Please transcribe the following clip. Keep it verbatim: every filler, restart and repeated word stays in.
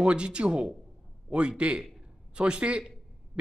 方自治法を置いて、そして。